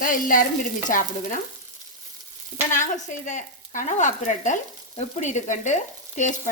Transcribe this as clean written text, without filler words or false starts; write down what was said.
எல்லாரும் விரும்பி சாப்பிடுவேன். இப்போ நாங்கள் செய்த கனவா பிரட்டல் எப்படி இருக்குன்னு டேஸ்ட்.